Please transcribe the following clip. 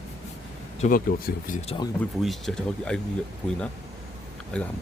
저밖에 없어요. 보세요. 저기 물 보이시죠? 저기, 아이고, 보이나? 아이고, 안.